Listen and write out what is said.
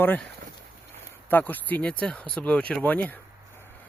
Також ціняться, особливо червоні.